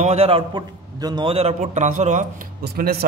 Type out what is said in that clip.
9000 output, जो 9000 output transfer हुआ उसमें से।